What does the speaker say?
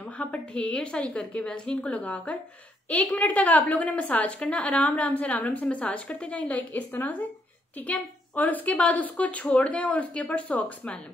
वहाँ पर ढेर सारी करके वैसलीन को लगाकर 1 मिनट तक आप लोगों ने मसाज करना, आराम आराम से मसाज करते जाएं, लाइक इस तरह से, ठीक है। और उसके बाद उसको छोड़ दें और उसके ऊपर सॉक्स पहन लें।